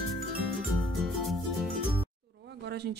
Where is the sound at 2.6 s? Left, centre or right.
Right.